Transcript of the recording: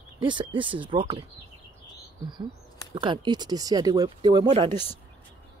This is broccoli. You can eat this here. They were more than this.